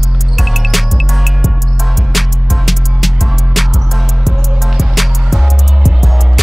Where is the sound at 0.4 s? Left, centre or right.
Centre.